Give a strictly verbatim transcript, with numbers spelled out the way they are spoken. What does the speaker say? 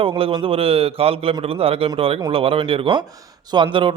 உங்களுக்கு வந்து ஒரு கால் கிலோமீட்டர்லேருந்து அரை கிலோமீட்டர் வரைக்கும் உள்ளே வர வேண்டியிருக்கும். ஸோ அந்த ரோட்.